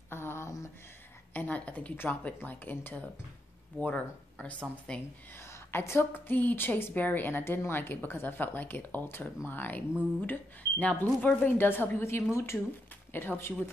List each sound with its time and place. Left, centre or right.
0.1 s a sound: left
1.3 s a woman's voice: left
5.7 s a woman's voice: left
13.1 s a woman's voice: left